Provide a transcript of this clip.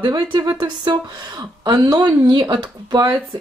Вкладываете в это все, оно не откупается.